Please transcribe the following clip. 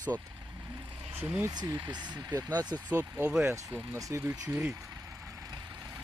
Сот пшениці і 15 сот овесу на слідуючий рік.